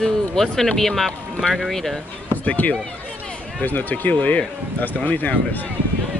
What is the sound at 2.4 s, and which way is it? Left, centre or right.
Speech, left.